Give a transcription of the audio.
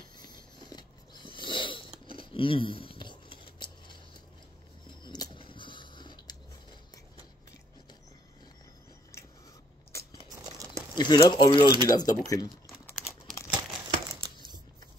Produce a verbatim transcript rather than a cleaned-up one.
Mm. If you love Oreos, you love double cream.